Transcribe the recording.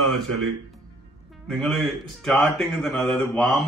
വെച്ചാൽ നിങ്ങൾ സ്റ്റാർട്ടിങ്ങിൽ തന്നെ, അതായത് വാം